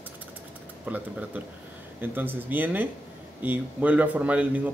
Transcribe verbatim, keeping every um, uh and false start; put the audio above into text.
Por la temperatura. Entonces viene y vuelve a formar el mismo.